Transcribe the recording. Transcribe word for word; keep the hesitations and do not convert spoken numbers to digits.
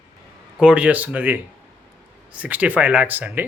Coat చేస్తున్నది sixty five lakhs అండి.